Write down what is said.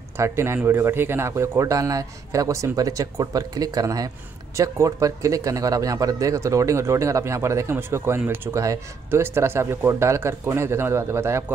39 video का, ठीक है ना। आपको ये कोड डालना है, फिर आपको simply check code पर क्लिक करना है। चेक कोड पर क्लिक करने के बाद आप यहाँ पर देख सकते हो लोडिंग और लोडिंग, और आप यहाँ पर देखें मुझको कॉइन मिल चुका है। तो इस तरह से आप ये कोड डालकर कॉइन जैसे मैंने बताया आपको।